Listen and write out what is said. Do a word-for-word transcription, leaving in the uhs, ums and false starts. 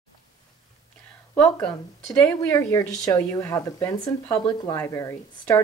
Welcome. Today we are here to show you how the Benson Public Library started.